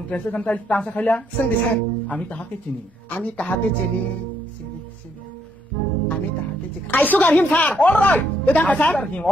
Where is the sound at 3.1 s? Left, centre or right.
Left.